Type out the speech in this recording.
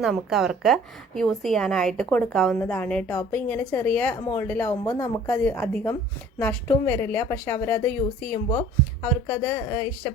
നമുക്ക് അവർക്ക് യൂസ് ചെയ്യാനായിട്ട് കൊടുക്കാവുന്നതാണ് കേട്ടോ. അപ്പോൾ ഇങ്ങനെ ചെറിയ മോൾഡിലാവുമ്പോൾ നമുക്കത് അധികം നഷ്ടവും വരില്ല. പക്ഷെ അവരത് യൂസ് ചെയ്യുമ്പോൾ അവർക്കത്.